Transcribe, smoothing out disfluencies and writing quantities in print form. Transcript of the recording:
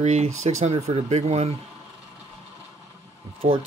600 for the big one. And 4.